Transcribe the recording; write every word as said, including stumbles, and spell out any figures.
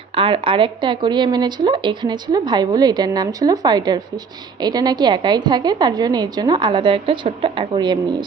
আর আরেকটা অ্যাকোরিয়াম এনেছিল, এখানে ছিল ভাই বলে, এটার নাম ছিল ফাইটার ফিশ। এটা নাকি একাই থাকে, তার জন্য এর জন্য আলাদা একটা ছোট্ট অ্যাকোরিয়াম নিয়ে।